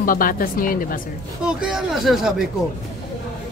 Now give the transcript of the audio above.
Babatas niyo yun, di ba, sir? Oh, kaya nga sinasabi ko,